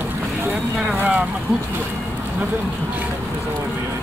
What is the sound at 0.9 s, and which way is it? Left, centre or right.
Speech, centre.